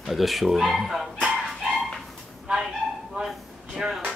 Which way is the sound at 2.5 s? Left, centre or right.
Centre.